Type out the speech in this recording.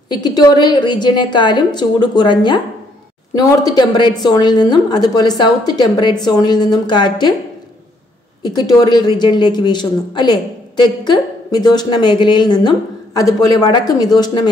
Equatorial റീജിയനേക്കാളും ചൂട് കുറഞ്ഞ north temperate സോണിൽ നിന്നും അതുപോലെ സൗത്ത് ടെമ്പറേറ്റ് സോണിൽ നിന്നും കാറ്റ് ഇക്വറ്റോറിയൽ റീജിയനിലേക്ക് വീശുന്നു, അല്ലേ? തെക്ക് മിതോഷ്ണ മേഖലയിൽ നിന്നും അതുപോലെ വടക്ക് മിതോഷ്ണ.